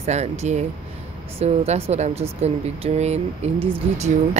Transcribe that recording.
And yeah, so that's what I'm just going to be doing in this video.